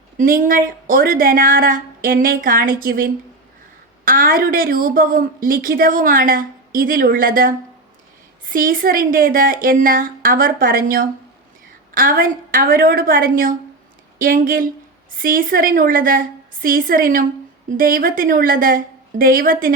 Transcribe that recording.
നിങ്ങൾ ഒരു ദനാറ എന്നെ കാണിക്കുവിൻ. ആരുടെ രൂപവും ലിഖിതവുമാണ് ഇതിലുള്ളത്? സീസറിന്റേത് എന്ന് അവർ പറഞ്ഞു. അവൻ അവരോട് പറഞ്ഞു, എങ്കിൽ സീസറിനുള്ളത് സീസറിനും ദൈവത്തിനുള്ളത് ദൈവത്തിനും.